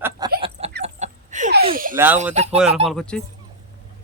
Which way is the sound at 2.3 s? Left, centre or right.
Right.